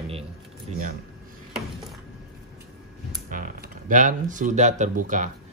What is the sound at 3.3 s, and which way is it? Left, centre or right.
Speech, right.